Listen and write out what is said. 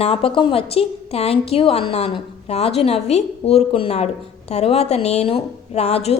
జ్ఞాపకం వచ్చి thank you అన్నాను. రాజు నవ్వి ఊరుకున్నాడు. తరువాత నేను, రాజు.